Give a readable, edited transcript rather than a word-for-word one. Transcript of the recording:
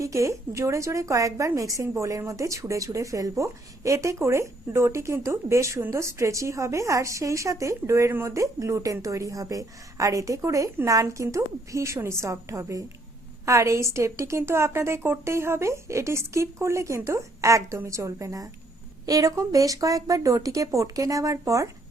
টিকে জোরে জোরে কয়েকবার মিক্সিং বোলের মধ্যে ছুঁড়ে ছুঁড়ে ফেলবো। এতে করে ডোটি কিন্তু বেশ সুন্দর স্ট্রেচি হবে আর সেই সাথে ডোয়ের মধ্যে গ্লুটেন তৈরি হবে, আর এতে করে নান কিন্তু ভীষণই সফট হবে। আর এই স্টেপটি কিন্তু আপনাদের করতেই হবে, এটি স্কিপ করলে কিন্তু একদমই চলবে না। এরকম বেশ কয়েকবার ডোটিকে পটকে নেওয়ার পর